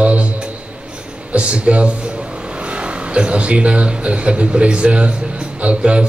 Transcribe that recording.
Assegaf dan akhina Al-Habib Reza Al-Kaf.